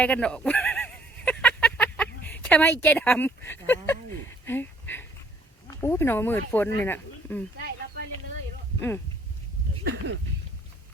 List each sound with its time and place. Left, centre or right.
0.0 s a sound: centre
2.2 s speech: centre
9.8 s speech: right